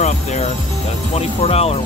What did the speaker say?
Up there than a $24